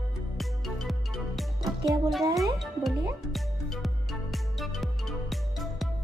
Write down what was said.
आप क्या बोल रहा है, बोलिए।